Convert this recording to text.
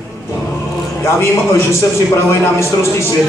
Já vím, že se připravuje na mistrovství světa.